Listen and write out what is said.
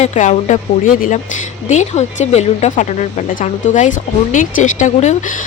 ক্রাউনটা পরিয়ে দিলাম। দেন হচ্ছে বেলুনটা ফাটানোর পালা। জানো তো গাইস, অনেক চেষ্টা করে।